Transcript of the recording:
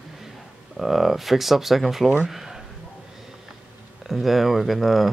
Fix up second floor, and then we're gonna